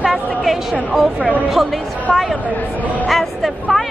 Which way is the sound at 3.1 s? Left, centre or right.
Centre.